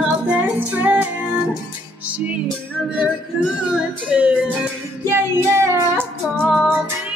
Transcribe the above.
My best friend, she ain't a very good friend. Yeah, call me.